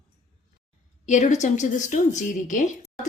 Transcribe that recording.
2 ಚಮಚದಷ್ಟು ಜೀರಿಗೆ.